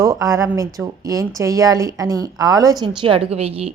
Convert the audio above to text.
ఆరంభించు. ఏం చెయ్యాలి అని ఆలోచించి అడుగు వెయ్యి.